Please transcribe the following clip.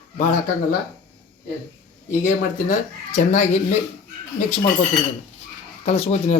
ಭಾಳ ಹಾಕಂಗಿಲ್ಲ. ಈಗ ಏನು ಮಾಡ್ತೀನಿ, ಚೆನ್ನಾಗಿ ಮಿಕ್ಸ್ ಮಾಡ್ಕೊತೀನಿ, ಇದನ್ನು ಕಲಸ್ಕೋತೀನಿ.